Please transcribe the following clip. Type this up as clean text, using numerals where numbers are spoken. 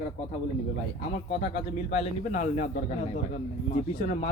কথা বলে নিবে ভাই। আমার কথা কাজে মিল পাইলে নিবে, নাহলে নেওয়ার দরকার নাই ভাই। দরকার নেই। যে পিছনে।